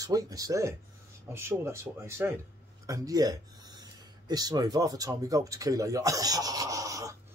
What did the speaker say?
Sweetness there. I'm sure that's what they said. And yeah, it's smooth. Half the time we gulp tequila, you're like,